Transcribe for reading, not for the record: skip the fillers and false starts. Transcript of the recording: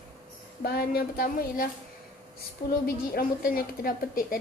Bahan yang pertama ialah 10 biji rambutan yang kita dah petik tadi.